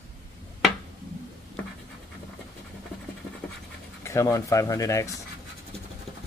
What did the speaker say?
Come on, 500x.